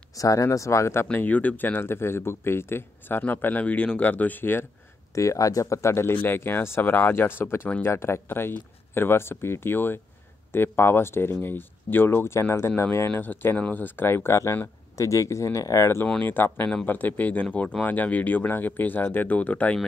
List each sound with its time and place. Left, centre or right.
0.1 s speech: left
1.1 s speech: left
5.1 s speech: left; by 19.8 s centre